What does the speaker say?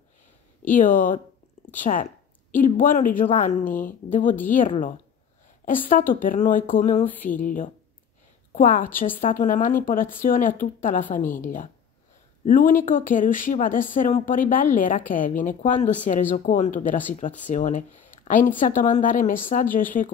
Io, cioè, il buono di Giovanni, devo dirlo, è stato per noi come un figlio. Qua c'è stata una manipolazione a tutta la famiglia. L'unico che riusciva ad essere un po' ribelle era Kevin e quando si è reso conto della situazione ha iniziato a mandare messaggi ai suoi